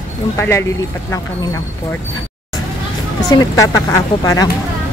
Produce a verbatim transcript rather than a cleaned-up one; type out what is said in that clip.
Yung pala, lilipat lang kami ng port. Kasi nagtataka ako, parang.